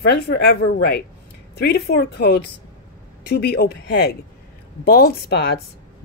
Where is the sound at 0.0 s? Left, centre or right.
Left.